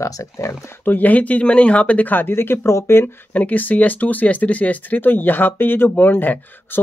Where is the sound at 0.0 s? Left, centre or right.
Left.